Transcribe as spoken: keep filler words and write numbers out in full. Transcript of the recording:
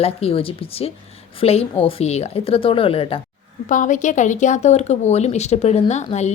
ഇളക്കി യോജിപ്പിച്ച് flame off ചെയ്യുക. ഇത്രത്തോളം ഉള്ളൂ കേട്ടോ. പാവയ്ക്ക കഴിക്കാത്തവർക്ക് പോലും ഇഷ്ടപ്പെടുന്ന നല്ല.